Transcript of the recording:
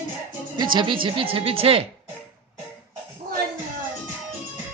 पीछे पीछे पीछे पीछे।